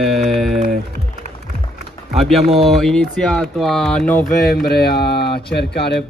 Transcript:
Abbiamo iniziato a novembre a cercare.